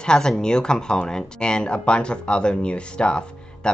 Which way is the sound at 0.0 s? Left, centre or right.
Centre.